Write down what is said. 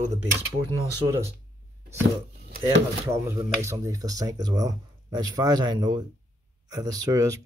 The baseboard and all sort of. So they have had problems with mice underneath the sink as well. Now, as far as I know, the sewer is.